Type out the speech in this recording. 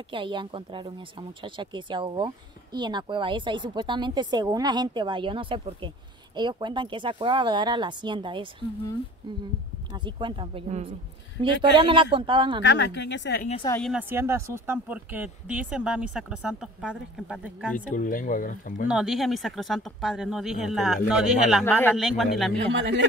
Que ahí ya encontraron esa muchacha que se ahogó y en la cueva esa, y supuestamente según la gente va, yo no sé por qué, ellos cuentan que esa cueva va a dar a la hacienda esa. Así cuentan, pues yo no sé. La historia me la contaban a mí. Cama, que ahí en la hacienda asustan porque dicen, va, mis sacrosantos padres, que en paz descansen. Y tu lengua que no es tan buena. No dije mis sacrosantos padres, no dije las malas lenguas ni la mía.